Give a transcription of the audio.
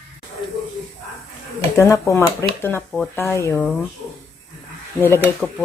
Ito na po, maprito na po tayo. Nilagay ko po.